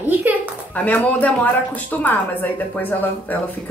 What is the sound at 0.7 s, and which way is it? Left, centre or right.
A woman's voice, left.